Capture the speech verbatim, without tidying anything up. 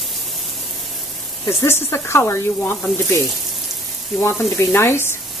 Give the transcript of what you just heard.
Because this is the color you want them to be. You want them to be nice.